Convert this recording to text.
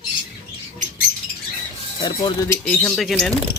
এরপর যদি এইখান থেকে নেন।